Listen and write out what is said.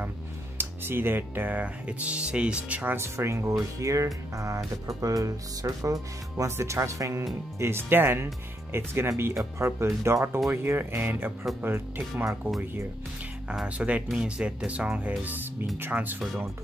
see that it says transferring over here, the purple circle. Once the transferring is done, it's gonna be a purple dot over here and a purple tick mark over here. So that means that the song has been transferred onto